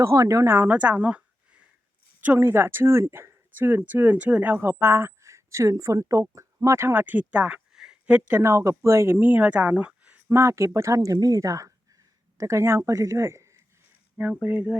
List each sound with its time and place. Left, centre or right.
0.0 s a woman's voice: right
0.5 s a woman's voice: right
8.4 s speech: right; by 10.2 s centre
10.2 s a woman's voice: right
14.4 s speech: centre